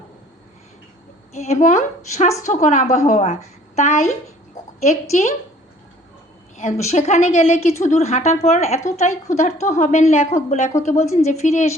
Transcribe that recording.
এবং স্বাস্থ্যকর আবহাওয়া। তাই একটি সেখানে গেলে কিছু দূর হাঁটার পর এতটাই ক্ষুধার্ত হবেন লেখককে বলছেন যে ফিরে এসে।